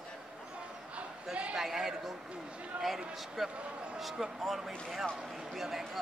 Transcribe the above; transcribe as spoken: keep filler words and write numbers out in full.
Because it's like I had to go through, I had to strip, strip all the way down and build back up.